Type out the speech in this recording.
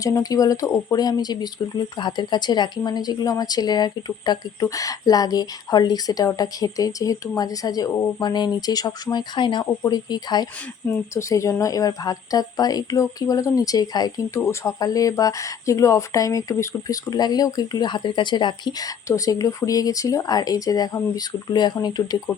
জন্য কী বলতো, ওপরে আমি যে বিস্কুটগুলো একটু হাতের কাছে রাখি, মানে যেগুলো আমার ছেলের আর কি টুকটাক একটু লাগে হরলিক্স এটা ওটা খেতে, যেহেতু মাঝে সাঝে ও মানে নিচেই সবসময় খায় না, ওপরে গিয়ে খায়, তো সেই জন্য এবার ভাত টাত বা এগুলো কী বলতো নিচেই খায়, কিন্তু ও সকালে বা যেগুলো অফ টাইমে একটু বিস্কুট ফিস্কুট লাগলে ওকে এগুলো হাতের কাছে রাখি, তো সেগুলো ফুরিয়ে গেছিলো। আর এই যে দেখো আমি বিস্কুটগুলো এখন একটু।